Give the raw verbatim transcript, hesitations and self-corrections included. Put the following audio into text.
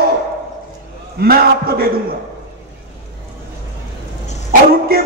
मैं आपको दे दूंगा। और उनके।